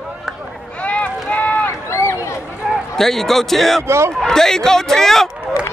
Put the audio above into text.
There you go, Tim. There you go, Tim.